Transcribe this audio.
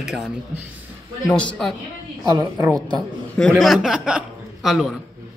Cani. Non allora, rotta. Volevano. Allora.